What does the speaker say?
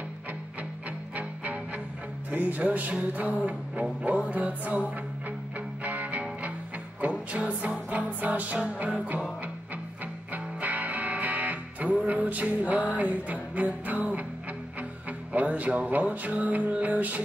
提着石头默默地走，公车从旁擦身而过，突如其来的念头，幻想化成流星。